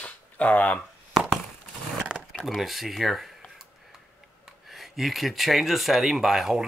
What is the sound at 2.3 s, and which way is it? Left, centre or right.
Speech, centre.